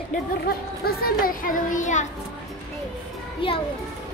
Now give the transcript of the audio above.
نبي نروح قسم الحلويات. يلا.